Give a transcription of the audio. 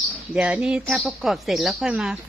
เดี๋ยวนี่ถ้าประกอบเสร็จแล้วค่อยมา